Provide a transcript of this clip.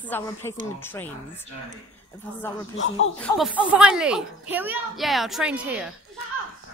Are replacing the trains. The buses are replacing. But finally! Here we are. Yeah, our train's here.